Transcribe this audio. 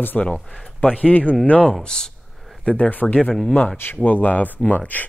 little. But he who knows that they're forgiven much will love much.